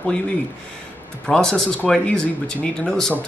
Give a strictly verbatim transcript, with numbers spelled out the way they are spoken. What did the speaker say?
You eat. The process is quite easy, but you need to know something.